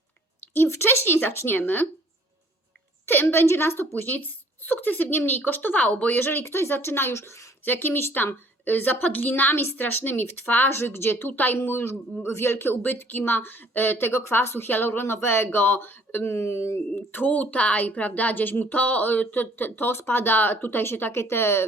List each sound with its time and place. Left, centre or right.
0.5 s speech: left
3.1 s speech: left
6.1 s speech: left
7.6 s speech: left